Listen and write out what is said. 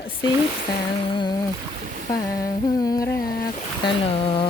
ซิบสั่ง ฟังรักตลอ